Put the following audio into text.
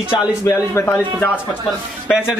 40 42 45 50 55 65।